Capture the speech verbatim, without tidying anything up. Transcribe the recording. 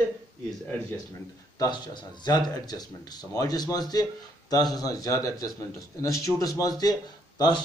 Is adjustment. तस ज़्यादा adjustment समाजस मज त, तस आसान ज़्यादा एडजस्टमेंट इंस्टीट्यूटस मज त। तस।